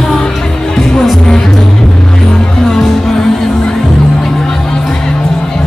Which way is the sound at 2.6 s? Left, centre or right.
Centre.